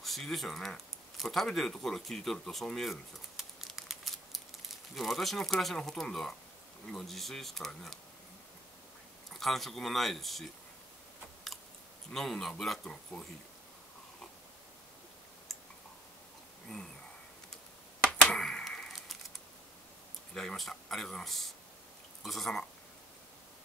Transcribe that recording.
不思議ですよね。これ食べてるところを切り取るとそう見えるんですよ。でも私の暮らしのほとんどはもう自炊ですからね。間食もないですし、飲むのはブラックのコーヒー。うん。いただきました。ありがとうございます。ごちそうさま。